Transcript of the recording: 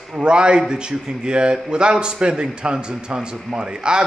ride that you can get without spending tons and tons of money.